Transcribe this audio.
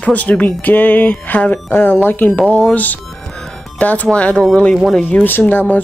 Supposed to be gay, liking balls. That's why I don't really want to use him that much.